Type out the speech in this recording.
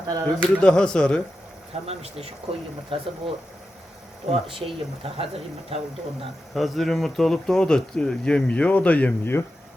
Öbürü daha sarı. Tamam işte şu koyu yumurtası bu şey yumurta, hazır yumurta oldu ondan. Hazır yumurta olup da o da yemiyor, o da yemiyor.